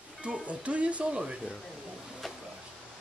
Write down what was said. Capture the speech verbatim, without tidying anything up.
Two, oh, two years old already. Yeah. Oh my gosh.